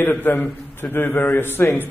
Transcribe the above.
Them to do various things.